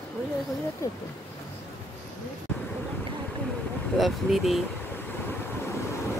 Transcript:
Lovely day.